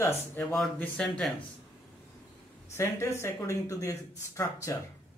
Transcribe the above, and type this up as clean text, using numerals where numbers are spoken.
About the sentence. Sentence according to the structure.